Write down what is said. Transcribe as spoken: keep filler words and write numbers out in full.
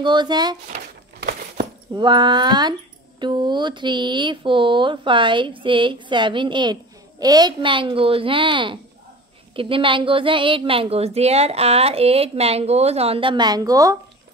Mangoes हैं? One two three four five six seven eight eight mangoes हैं। कितने mangoes हैं? Eight mangoes. There are eight mangoes on the mango.